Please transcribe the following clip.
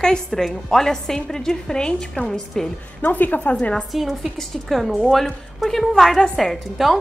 Fica estranho. Olha sempre de frente para um espelho. Não fica fazendo assim, não fica esticando o olho, porque não vai dar certo. Então,